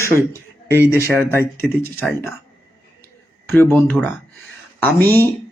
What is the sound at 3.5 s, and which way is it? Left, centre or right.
Speech, centre.